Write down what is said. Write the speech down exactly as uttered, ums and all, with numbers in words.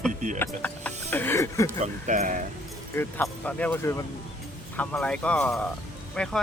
เหี้ย ฟังแต่ คือทำตอนเนี้ยก็คือมัน ทำอะไรก็ ไม่ค่อย